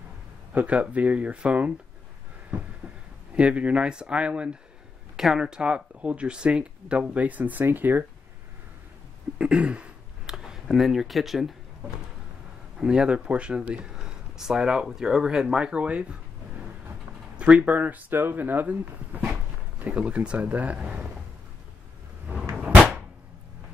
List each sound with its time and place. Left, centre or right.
0.5 s speech: centre
3.3 s speech: centre
9.4 s speech: centre
12.7 s speech: centre
17.4 s speech: centre
19.8 s speech: centre